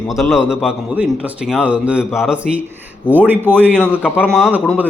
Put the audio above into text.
முதல்ல வந்து பார்க்கும்போது இன்ட்ரெஸ்டிங்காக அது வந்து இப்போ அரசி ஓடி போயினதுக்கப்புறமா அந்த குடும்பத்தை.